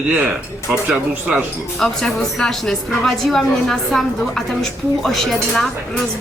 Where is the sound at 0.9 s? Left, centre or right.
Centre.